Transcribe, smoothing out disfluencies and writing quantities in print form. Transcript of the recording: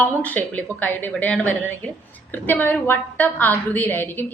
Round ഷേപ്പിൽ, ഇപ്പോൾ കൈയുടെ ഇവിടെയാണ് വരുന്നതെങ്കിൽ കൃത്യമായ ഒരു വട്ടം ആകൃതിയിലായിരിക്കും.